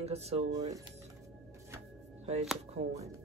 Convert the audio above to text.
King of Swords, Page of Coins.